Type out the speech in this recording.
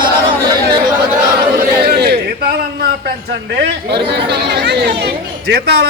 జీతాలన్నా పెంచండి, జీతాలు.